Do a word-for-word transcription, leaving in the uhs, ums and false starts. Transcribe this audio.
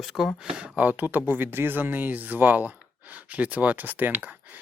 А отут був відрізаний з вала шліцева частинка.